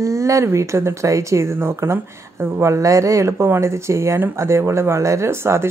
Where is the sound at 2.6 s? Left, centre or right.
Right.